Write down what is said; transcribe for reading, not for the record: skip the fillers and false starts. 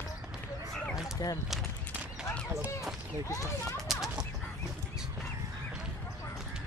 Camp.